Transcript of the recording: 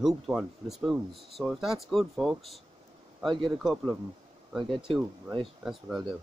Hooped one for the spoons. So if that's good, folks, I'll get a couple of them. I'll get two of them, right? That's what I'll do.